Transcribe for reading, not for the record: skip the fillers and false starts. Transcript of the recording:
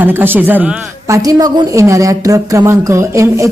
स्थानकाशेजारी पाठीमागून येणाऱ्या ट्रक क्रमांक MH.